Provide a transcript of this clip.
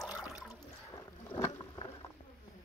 (no speech)